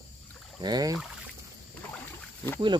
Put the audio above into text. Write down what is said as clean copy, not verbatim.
Iku lho.